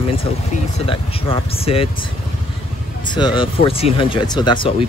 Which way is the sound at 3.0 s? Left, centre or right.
Centre.